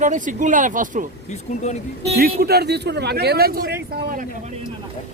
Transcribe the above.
సిగ్గుండాలి ఫస్ట్. తీసుకుంటానికి. తీసుకుంటాడు, తీసుకుంటాడు. వానికి ఏం తెలుసు?